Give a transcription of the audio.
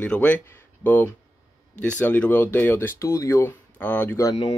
Little bit, but this is a little bit of the studio. You got know.